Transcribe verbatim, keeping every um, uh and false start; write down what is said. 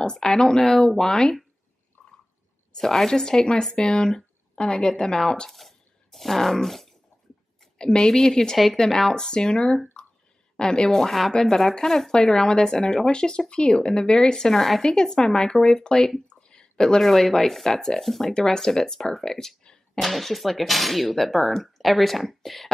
I don't know why. So I just take my spoon and I get them out. Um, maybe if you take them out sooner, um, it won't happen, but I've kind of played around with this and there's always just a few in the very center. I think it's my microwave plate, but literally like that's it. Like the rest of it's perfect. And it's just like a few that burn every time.